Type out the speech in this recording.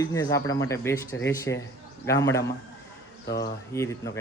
Business આપણા માટે best રહેશે ગામડામાં, તો એ રીતનો.